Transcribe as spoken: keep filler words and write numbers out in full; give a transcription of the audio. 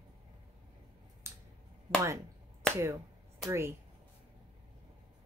One, two, three.